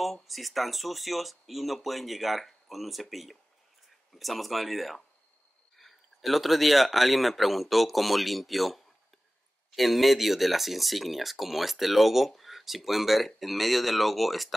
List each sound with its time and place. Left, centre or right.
0.0 s speech: centre